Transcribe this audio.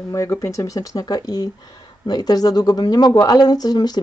mojego 5-miesięczniaka i no i też za długo bym nie mogła, ale no coś wymyślimy.